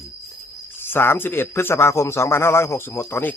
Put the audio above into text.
31 พฤษภาคม 2566 ตอนนี้